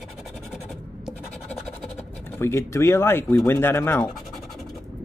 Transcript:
If we get 3 alike, we win that amount.